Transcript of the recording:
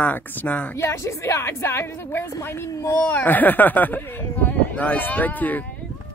Snack, snack. Yeah, exactly. She's like, where's my, I need more. Nice, thank you.